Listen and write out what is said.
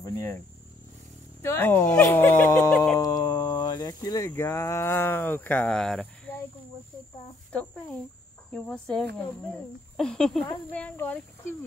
Vanielle? Tô aqui. Olha que legal, cara. E aí, como você tá? Tô bem. E você, minha linda? Tô bem. Mas bem agora que te vi.